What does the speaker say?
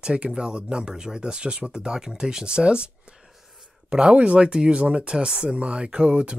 take invalid numbers, right? That's just what the documentation says. But I always like to use limit tests in my code to